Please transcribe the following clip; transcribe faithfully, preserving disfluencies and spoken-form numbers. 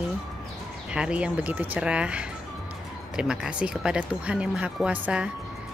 Hari yang begitu cerah. Terima kasih kepada Tuhan Yang Maha Kuasa.